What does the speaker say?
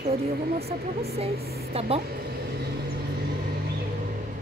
Florir, eu vou mostrar pra vocês, tá bom?